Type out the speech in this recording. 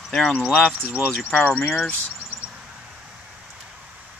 there on the left, as well as your power mirrors.